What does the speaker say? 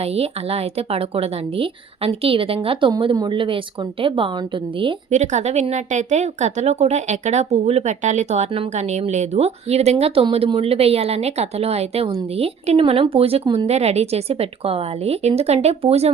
అలా అయితే పడకూడదండి. అందుకే ఈ విధంగా 9 ముళ్ళు వేసుకుంటే బాగుంటుంది. మీరు కథ విన్నట్టయితే కథలో కూడా ఎక్కడా పువ్వులు పెట్టాలి తోరణం కానీ ఏం లేదు. ఈ విధంగా 9 ముళ్ళు వేయాలనే కథలో అయితే ఉంది. వీటిని మనం పూజకు ముందే రెడీ చేసి పెట్టుకోవాలి. ఎందుకంటే పూజ